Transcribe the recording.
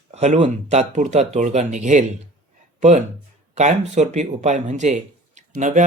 हलवून तात्पुरता तोडगा निघेल, पण कायमस्वरूपी उपाय म्हणजे नव्या.